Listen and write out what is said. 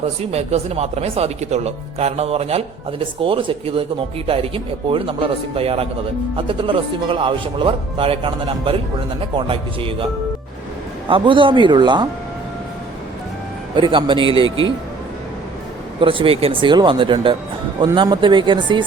Resume മേക്കേഴ്സിന് മാത്രമേ സാധിക്കത്തുള്ളൂ. കാരണം എന്ന് പറഞ്ഞാൽ അതിന്റെ സ്കോർ ചെക്ക് ചെയ്ത് നോക്കിയിട്ടായിരിക്കും എപ്പോഴും നമ്മൾ റെസ്യൂം തയ്യാറാക്കുന്നത്. അത്തരത്തിലുള്ള റെസ്യൂമുകൾ ആവശ്യമുള്ളവർ താഴെ കാണുന്ന നമ്പറിൽ ഉടൻ തന്നെ കോൺടാക്ട് ചെയ്യുക. അബുദാബിയിലുള്ള ഒരു കമ്പനിയിലേക്ക് കുറച്ച് വേക്കൻസികൾ വന്നിട്ടുണ്ട്. ഒന്നാമത്തെ വേക്കൻസി.